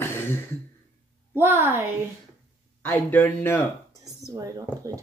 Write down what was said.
Why? I don't know. This is why I don't play.